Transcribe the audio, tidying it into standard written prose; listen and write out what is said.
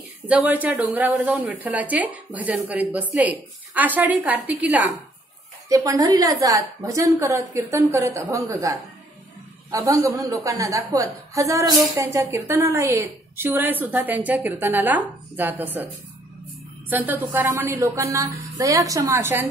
जवळच्या डोंगरावर जाऊन विठ्ठलाचे भजन करीत बसले. आषाढी कार्तिकीला ते पंढरीला जात, भजन करत, कीर्तन करत, अभंग गात, अभंग म्हणून लोकांना दाखवत. हजारो लोक त्यांच्या कीर्तनाला येत. शिवराय सुद्धा त्यांच्या कीर्तनाला जात असत. संत तुकारामांनी लोकांना दया, क्षमा, शांती.